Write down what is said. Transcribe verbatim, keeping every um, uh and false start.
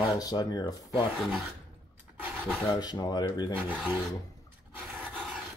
All of a sudden you're a fucking professional at everything you do.